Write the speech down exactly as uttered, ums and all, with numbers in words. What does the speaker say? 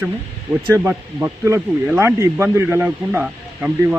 వచ్చే భక్తులకు ఎలాంటి ఇబ్బందులు కలగకుండా కమిటీ.